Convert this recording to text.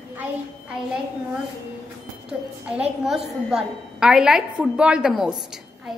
I like most football. I like football the most. I